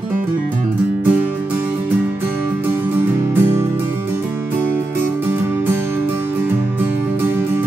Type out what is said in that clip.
(no speech)